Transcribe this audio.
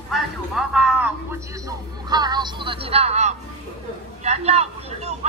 块9毛8啊，无激素、无抗生素的鸡蛋啊，原价56块。